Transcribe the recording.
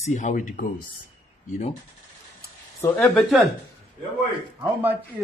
See how it goes, you know. So, hey, Bethuel, Yeah, boy. How much